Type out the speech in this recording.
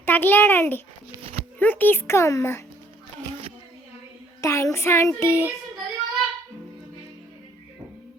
తగలాడండి, నువ్వు తీసుకో అమ్మా. Thanks aunty.